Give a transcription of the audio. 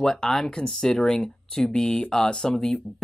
What I'm considering to be some of the